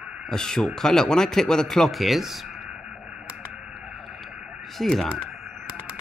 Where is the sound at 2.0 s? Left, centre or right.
Centre.